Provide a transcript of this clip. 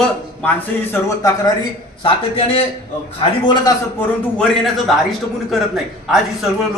माणसं ही सर्व तक्रारी सातत्याने खाली बोलत असत, परंतु वर येण्याचं धारिष्ट कोणी करत नाही. आज ही सर्व.